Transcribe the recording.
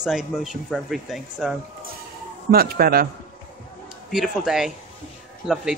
Side motion for everything, so much better. Beautiful day, lovely.